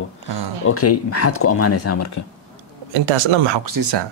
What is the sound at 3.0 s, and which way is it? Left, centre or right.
Speech, right.